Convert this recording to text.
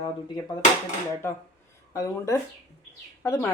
കുട്ടിക്ക്. അപ്പോൾ അത് പറ്റത്തില്ല കേട്ടോ. അതുകൊണ്ട് അത്.